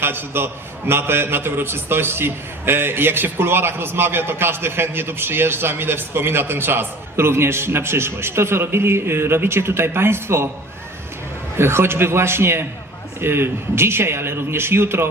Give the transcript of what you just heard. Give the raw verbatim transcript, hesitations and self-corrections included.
Do, na, te, na te uroczystości. E, I jak się w kuluarach rozmawia, to każdy chętnie tu przyjeżdża, mile wspomina ten czas. Również na przyszłość. To, co robili, robicie tutaj Państwo, choćby właśnie dzisiaj, ale również jutro.